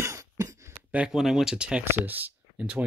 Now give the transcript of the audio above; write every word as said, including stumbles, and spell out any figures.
Back when I went to Texas in twenty.